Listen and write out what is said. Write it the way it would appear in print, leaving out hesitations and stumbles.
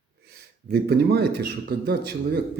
Вы понимаете, что когда человек